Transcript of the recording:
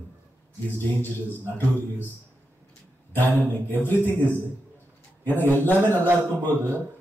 Is dangerous, notorious, dynamic, everything is. ஏன்னா எல்லாமே நல்லா இருக்கும்போது.